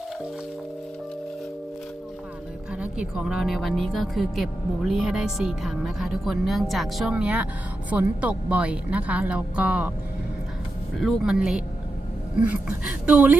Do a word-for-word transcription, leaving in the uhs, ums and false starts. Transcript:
เข้าป่าเลยภารกิจของเราในวันนี้ก็คือเก็บบลูเบอร์รี่ให้ได้สี่ถังนะคะ ทุกคนเนื่องจากช่วงเนี้ยฝนตกบ่อยนะคะ แล้วก็ ลูกมันเละ ตู